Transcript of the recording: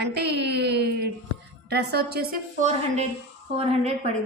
అంటే ఈ డ్రెస్ వచ్చేసి 400 పడింది.